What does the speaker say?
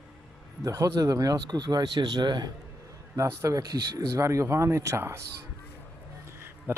Dochodzę do wniosku, słuchajcie, że nastał jakiś zwariowany czas.